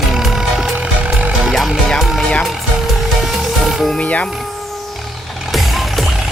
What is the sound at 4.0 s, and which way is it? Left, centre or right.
Speech, left.